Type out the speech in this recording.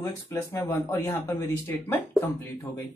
2x plus में 1, और यहाँ पर मेरी स्टेटमेंट कंप्लीट हो गई।